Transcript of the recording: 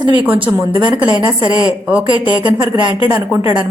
కొంచెం ముందు వెనకలైనా సరే okay, taken for granted అనుకుంటాడు.